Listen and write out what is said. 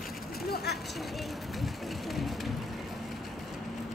It's not actually.